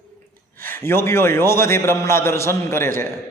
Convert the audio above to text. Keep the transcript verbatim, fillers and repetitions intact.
યોગીઓ યોગથી બ્રહ્મના દર્શન કરે છે.